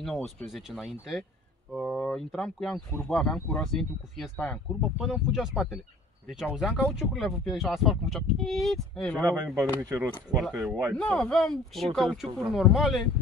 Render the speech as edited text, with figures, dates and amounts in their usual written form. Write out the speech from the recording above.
19 înainte, intram cu ea în curbă, aveam curaj să intru cu Fiesta aia în curbă până îmi fugea spatele. Deci auzeam cauciucurile pe asfalt cum făcea chiț. Ei, și nu aveai nici roți foarte wide. Nu, aveam și cauciucuri normale.